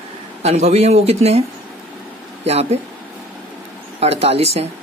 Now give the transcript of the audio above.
अनुभवी हैं वो कितने हैं, यहाँ पे 48 हैं।